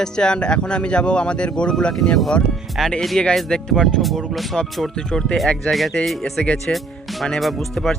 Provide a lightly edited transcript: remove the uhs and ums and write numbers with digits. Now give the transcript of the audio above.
এসছে। অ্যান্ড এখন আমি যাব আমাদের গরুগুলোকে নিয়ে ঘর। অ্যান্ড এদিকে গাইজ দেখতে পাচ্ছ গরুগুলো সব চড়তে চড়তে এক জায়গাতেই এসে গেছে, মানে এবার বুঝতে পারছি।